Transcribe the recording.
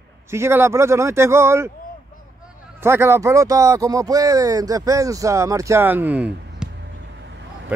Si llega la pelota no metes gol. Saca la pelota como puede en defensa, Marchán.